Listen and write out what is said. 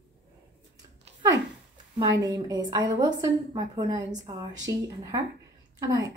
Hi, my name is Isla Wilson. My pronouns are she and her, and I